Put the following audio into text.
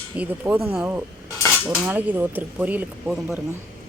இது போதுங்க. ஒரு நாளைக்கு இது ஒருத்தருக்கு பொரியலுக்கு போதும் பாருங்கள்.